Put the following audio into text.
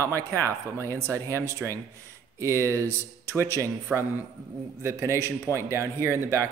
Not my calf, but my inside hamstring is twitching from the pennation point down here in the back